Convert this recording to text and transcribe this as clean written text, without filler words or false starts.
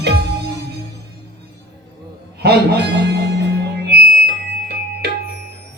Hello.